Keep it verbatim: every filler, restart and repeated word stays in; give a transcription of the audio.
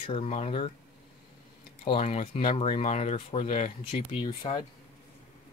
Monitor, along with memory monitor for the G P U side.